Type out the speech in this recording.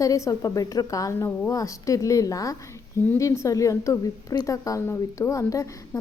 ಸರಿ ಸ್ವಲ್ಪ ಬೆಟ್ರು, ಕಾಲು ನೋವು ಅಷ್ಟಿರಲಿಲ್ಲ. ಹಿಂದಿನ ಸಲ ಅಂತೂ ವಿಪರೀತ ಕಾಲು ನೋವಿತ್ತು. ಅಂದರೆ.